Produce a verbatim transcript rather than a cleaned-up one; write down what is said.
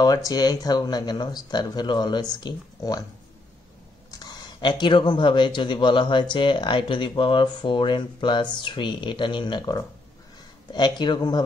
পাওয়ার যেই থাকুক না কেন তার ভ্যালু অলওয়েজ কি ওয়ান। একই রকমভাবে যদি বলা হয় যে i to the power four n plus three এটা নির্ণয় করো, একই রকমভাবে।